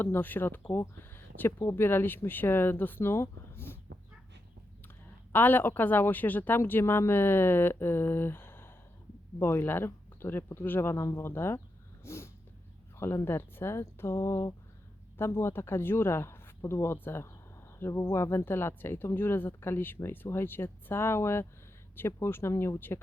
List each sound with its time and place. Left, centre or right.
0.0 s speech: left
5.3 s speech: left